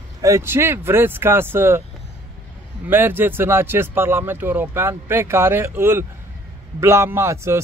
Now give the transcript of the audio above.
Ce vreți ca să mergeți în acest Parlament European pe care îl blamați?